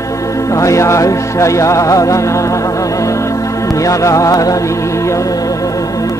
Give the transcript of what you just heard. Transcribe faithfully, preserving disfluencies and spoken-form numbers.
Ay ay shayarana, yarara.